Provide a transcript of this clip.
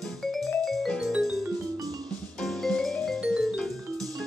(no speech)